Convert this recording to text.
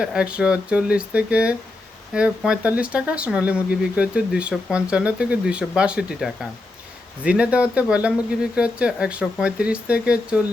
140 থেকে 45 টাকা। সোনালী মুরগি বিক্রি হচ্ছে 255 থেকে 262 টাকা। ঝিনাইদহতে ব্রয়লার মুরগি বিক্রি হচ্ছে 135 থেকে 40।